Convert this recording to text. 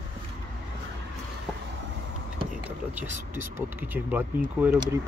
I takhle ty spodky těch blatníků je dobrý.